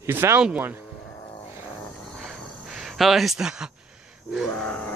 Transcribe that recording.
You found one. How is that?